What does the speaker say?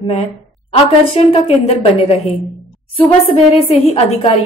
में आकर्षण का केंद्र बने रहे। सुबह सवेरे से ही अधिकारी।